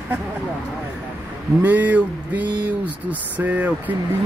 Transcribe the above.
Meu Deus do céu, que lindo.